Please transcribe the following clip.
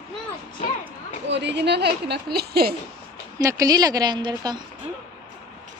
अच्छा है ना? ओरिजिनल है कि नकली है? नकली लग रहा है अंदर का।